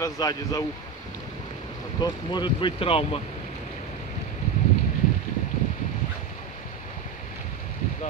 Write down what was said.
Сзади за ухо. А то может быть травма. Да.